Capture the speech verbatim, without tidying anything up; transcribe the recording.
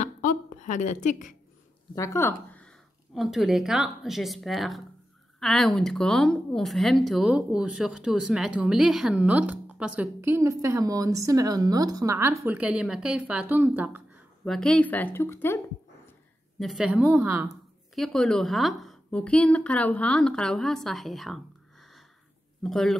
Hop، هكذا تك، d'accord. En tous les cas, j'espère عاونتكم وفهمتوا و surtout سمعتوا مليح النطق، parce que كي نفهموا نسمعوا النطق نعرفوا الكلمة كيف تنطق وكيف تكتب، نفهموها كي يقولوها وكي نقراوها نقراوها صحيحة. نقول.